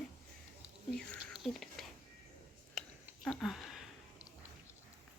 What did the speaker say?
ഇതിട്ടെ. ആ ആ.